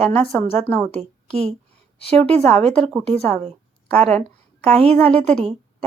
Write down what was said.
त्यांना समजत नव्हते की शेवटी जावे तर कुठे जावे, कारण काहीही झाले तरी.